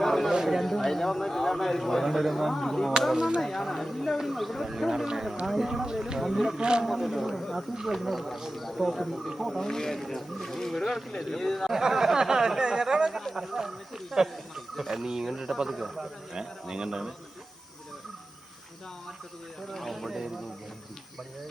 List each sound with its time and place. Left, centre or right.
0.0 s a sound: centre
0.4 s a man's voice: centre
6.6 s a man's voice: right
6.8 s speech: centre
8.0 s speech: centre
9.6 s speech: centre
11.7 s speech: centre
13.3 s speech: centre
16.3 s speech: centre
19.7 s speech: centre